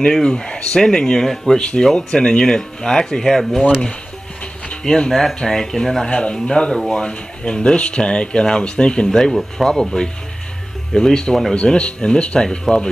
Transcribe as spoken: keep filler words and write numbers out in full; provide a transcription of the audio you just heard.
New sending unit, which the old sending unit, I actually had one in that tank, and then I had another one in this tank, and I was thinking they were probably, at least the one that was in this, in this tank was probably